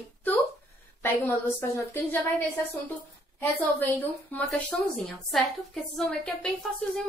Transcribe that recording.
Pegue uma duas páginas que a gente já vai ver esse assunto resolvendo uma questãozinha, certo? Porque vocês vão ver que é bem facilzinho.